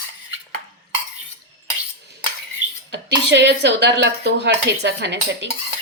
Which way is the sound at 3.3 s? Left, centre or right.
Right.